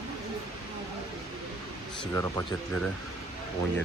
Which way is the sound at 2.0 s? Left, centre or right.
Centre.